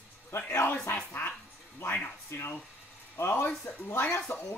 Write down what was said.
But it always has that lineups, you know. Lineups.